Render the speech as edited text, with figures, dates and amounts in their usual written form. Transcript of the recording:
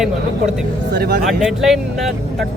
ಕೊಡ್ತೀವಿ. ಆ ಡೆಡ್ಲೈನ್ ತಕ್ಕ.